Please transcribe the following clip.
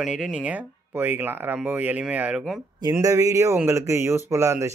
பண்ணிவிட்டு நீங்கள் போய்க்கலாம். ரொம்ப எளிமையாக இருக்கும். இந்த வீடியோ உங்களுக்கு யூஸ்ஃபுல்லாக இருந்துச்சு.